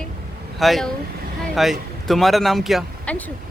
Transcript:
Hi. Hi, തുമാരാ നാം ക്യാ? അൻഷു.